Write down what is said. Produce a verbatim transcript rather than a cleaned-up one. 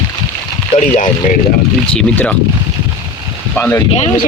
ચડી જાય મેળ. તુલસી મિત્ર. પાંદડી. કેમ?